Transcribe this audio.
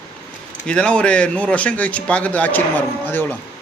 இதெல்லாம் ஒரு 100 வருஷம் கழித்து பார்க்கறதுக்கு ஆச்சரியமாக இருக்கும். அது எவ்வளோ?